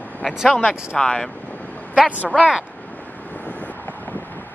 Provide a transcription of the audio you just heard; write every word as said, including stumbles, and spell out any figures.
Until next time, that's a wrap!